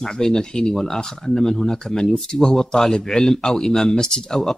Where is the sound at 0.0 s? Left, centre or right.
Centre.